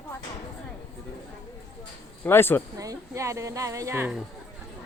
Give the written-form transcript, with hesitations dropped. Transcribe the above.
ไลฟ์สด ไหนย่าเดินได้ไหมย่า อืม